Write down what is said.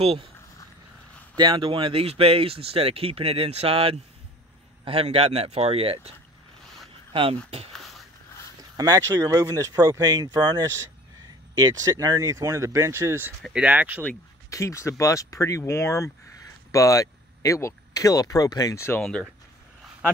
Down to one of these bays instead of keeping it inside. I haven't gotten that far yet. I'm actually removing this propane furnace. It's sitting underneath one of the benches. It actually keeps the bus pretty warm, but it will kill a propane cylinder. I'm